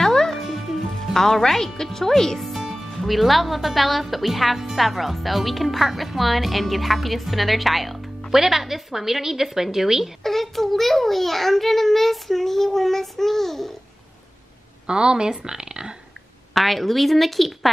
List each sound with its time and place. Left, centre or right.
0.0 s music: centre
1.1 s a child's voice: centre
8.3 s a woman's voice: centre
10.2 s a child's voice: centre
14.9 s speech: right
16.5 s a woman's voice: centre